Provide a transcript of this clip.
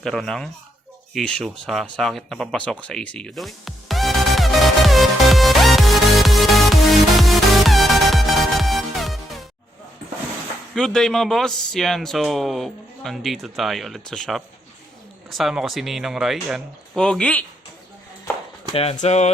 Nagkaroon ng issue sa socket na papasok sa ECU. Good day, mga boss. Yan, so nandito tayo ulit sa shop. Kasama ko si Ninong Ry. Yan. Pogi! Yan, so